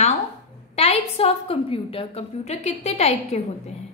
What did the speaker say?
Now types of computer. Computer कितने type के होते हैं?